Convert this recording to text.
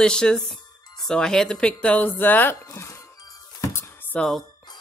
Delicious. So I had to pick those up. So.